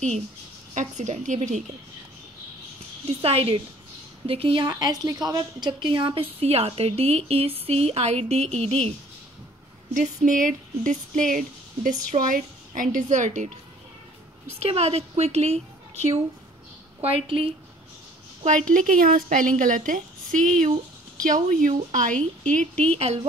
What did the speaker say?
accident, ये भी ठीक है। डिसाइडेड, देखिए यहाँ एस लिखा हुआ है जबकि यहाँ पे सी आता है, DECIDED। Dismayed, displayed, destroyed and deserted. उसके बाद है quickly, Q, quietly. Quietly के यहाँ स्पेलिंग गलत है, CQUIETLY।